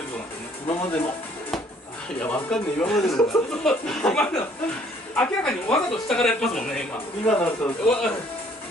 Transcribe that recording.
ことなんですよね。今までの、いや、わかんない、今までの。今の明らかにわざと下からやってますもんね、今。今のはそうそう。